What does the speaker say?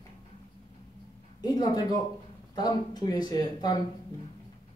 I dlatego tam czuję się, tam.